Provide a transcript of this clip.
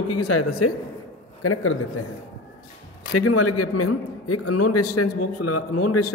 की सहायता से कनेक्ट कर देते हैं। सेकंड वाले गैप में हम एक unknown resistance box लगा, नॉन।